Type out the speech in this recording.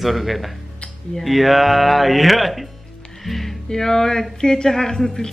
Зураг байна. Яа. Яа. Йоо, цээж хагас нүтгэл.